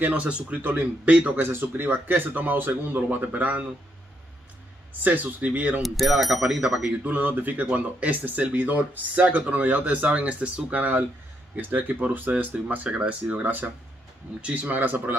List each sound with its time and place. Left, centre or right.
0.0 s speech: right
0.6 s speech: right
1.0 s speech: right
1.4 s speech: right
5.0 s speech: right
5.8 s speech: centre
6.4 s speech: centre
7.1 s speech: right